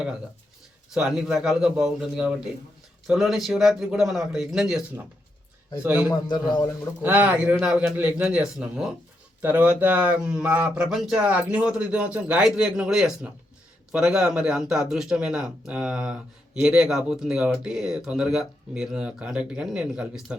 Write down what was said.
రకాలుగా. సో అన్ని రకాలుగా బాగుంటుంది కాబట్టి త్వరలోనే శివరాత్రి కూడా మనం అక్కడ యజ్ఞం చేస్తున్నాం. సో అందరు రావాలని కూడా 24 గంటలు యజ్ఞం చేస్తున్నాము. తర్వాత మా ప్రపంచ అగ్నిహోత్ర దినోత్సవం గాయత్రి యజ్ఞం కూడా చేస్తున్నాం. త్వరగా మరి అంత అదృష్టమైన ఏరియా కాబోతుంది కాబట్టి తొందరగా మీరు కాంటాక్ట్ కానీ నేను కల్పిస్తాను.